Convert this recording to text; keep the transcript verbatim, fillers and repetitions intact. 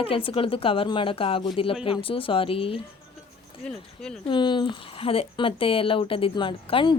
ಕೆಲಸಗಳದ್ದು cover ಮಾಡೋಕ್ಕಾಗೋದಿಲ್ಲ friends, ಸಾರಿ. ಅದೇ ಮತ್ತೆ ಎಲ್ಲ ಊಟದ ಇದು ಮಾಡ್ಕೊಂಡು.